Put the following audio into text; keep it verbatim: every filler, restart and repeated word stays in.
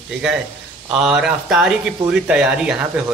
ठीक है। और अफ्तारी की पूरी तैयारी यहाँ पे हो।